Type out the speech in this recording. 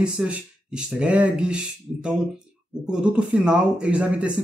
Easter eggs. Então, o produto final, eles devem ter se